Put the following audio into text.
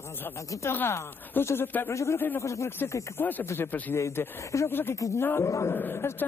Pero yo creo que hay una cosa que ¿cuál es el presidente? Es una cosa que nada.